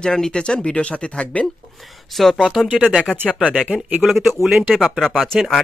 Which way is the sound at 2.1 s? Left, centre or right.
Centre.